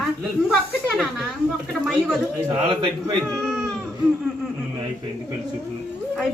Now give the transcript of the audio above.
ఇంకొక్కటే నాన్న, ఇంకొకటి మయ్య వద్దు. చాలా తగ్గిపోయింది. అయిపోయింది పెళ్లి చూపులు.